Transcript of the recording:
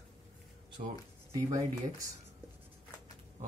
So d by dx.